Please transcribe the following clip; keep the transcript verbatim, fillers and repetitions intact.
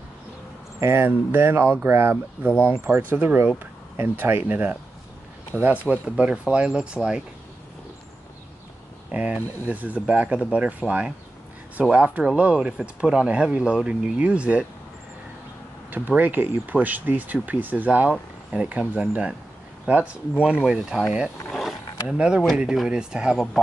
And then I'll grab the long parts of the rope and tighten it up. So that's what the butterfly looks like. And this is the back of the butterfly. So after a load, if it's put on a heavy load and you use it, to break it, you push these two pieces out and it comes undone. That's one way to tie it. And another way to do it is to have a